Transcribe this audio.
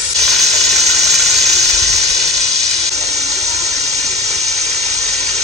(no speech)